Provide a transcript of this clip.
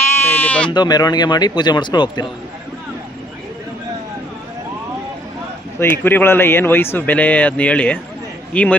ಇಲ್ಲಿ ಬಂದು ಮೆರವಣಿಗೆ ಮಾಡಿ ಪೂಜೆ ಮಾಡಿಸ್ಕೊಂಡು ಹೋಗ್ತೀರಾ. ಸೊ ಈ ಕುರಿಗಳೆಲ್ಲ ಏನು ವಯಸ್ಸು, ಬೆಲೆ ಅದನ್ನ ಹೇಳಿ. ಈ ಮರಿ.